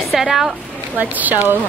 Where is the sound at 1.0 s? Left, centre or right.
Right.